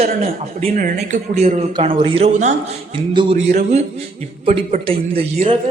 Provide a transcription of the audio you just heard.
அப்படின்னு நினைக்கக்கூடியவர்களுக்கான ஒரு இரவு தான் இந்த ஒரு இரவு. இப்படிப்பட்ட இந்த இரவு.